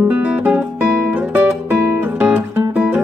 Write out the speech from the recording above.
(no speech)